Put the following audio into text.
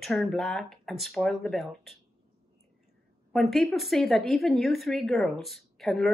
Turn black and spoil the belt. When people see that even you three girls can learn.